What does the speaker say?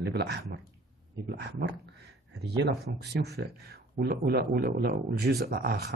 اللي بالأحمر هذه هي la fonction في ولا الجزء الآخر.